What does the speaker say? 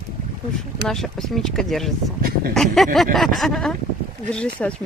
Уж наша осьмичка держится. Держись, осьмичка.